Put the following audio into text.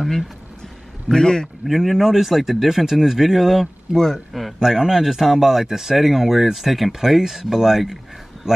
I mean? But yeah. You notice like the difference in this video though? What? Like I'm not just talking about like the setting on where it's taking place, but like